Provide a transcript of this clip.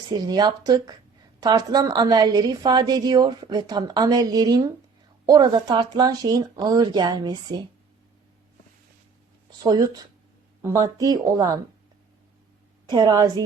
Tefsirini yaptık. Tartılan amelleri ifade ediyor ve tam amellerin orada tartılan şeyin ağır gelmesi. Soyut, maddi olan terazi.